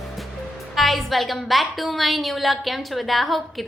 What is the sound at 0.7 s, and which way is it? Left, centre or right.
A woman's voice, centre.